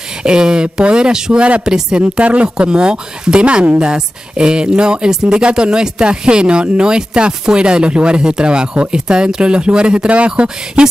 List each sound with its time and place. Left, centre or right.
0.2 s speech: centre